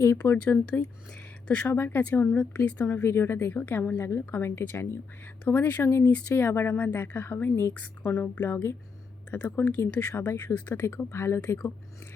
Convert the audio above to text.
এই পর্যন্তই। তো সবার কাছে অনুরোধ, প্লিজ তোমরা ভিডিওটা দেখো, কেমন লাগলো কমেন্টে জানিও। তোমাদের সঙ্গে নিশ্চয়ই আবার আমার দেখা হবে নেক্সট কোনো ব্লগে। ততক্ষণ কিন্তু সবাই সুস্থ থেকো, ভালো থেকো।